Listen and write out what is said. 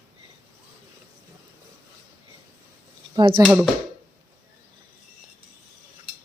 झाडू.